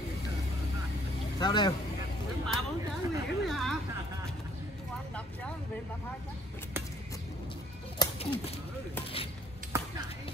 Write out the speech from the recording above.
Sao đều? Ba bốn trái nguy hiểm hả? Anh đập trái, Việt đập hai trái.